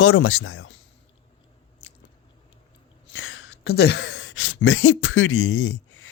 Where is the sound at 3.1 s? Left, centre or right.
Left.